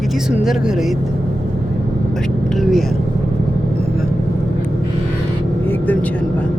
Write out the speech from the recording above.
किती सुंदर घर आहेत ऑस्ट्रेलिया बघा, एकदम छान पहा.